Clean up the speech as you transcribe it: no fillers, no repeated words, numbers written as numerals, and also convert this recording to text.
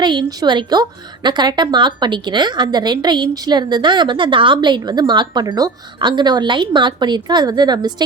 Inch வரைக்கும் நான் கரெக்டாக மார்க் பண்ணிக்கிறேன். அந்த 2.5 இன்ச்லேருந்து தான் நம்ம வந்து அந்த ஆர்ம் லைன் வந்து மார்க் பண்ணணும். அங்கே நான் ஒரு லைன் மார்க் பண்ணியிருக்கேன். அது வந்து நான் மிஸ்டேக்.